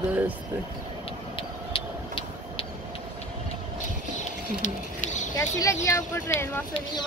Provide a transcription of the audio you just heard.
दोस्त। कैसी लगी आपको ट्रेन मास्टर जी?